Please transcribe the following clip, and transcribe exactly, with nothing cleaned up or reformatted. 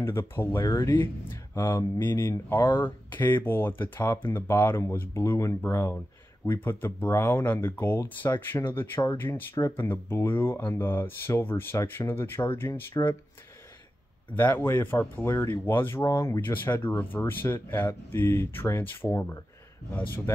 To the polarity, um, meaning our cable at the top and the bottom was blue and brown. We put the brown on the gold section of the charging strip and the blue on the silver section of the charging strip. That way, if our polarity was wrong, we just had to reverse it at the transformer. Uh, so that